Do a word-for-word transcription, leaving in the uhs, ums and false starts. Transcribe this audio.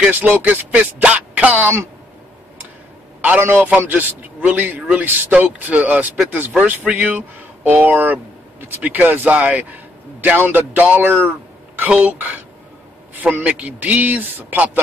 Locust Fist dot com. I don't know if I'm just really, really stoked to uh, spit this verse for you, or it's because I downed a dollar Coke from Mickey D's, popped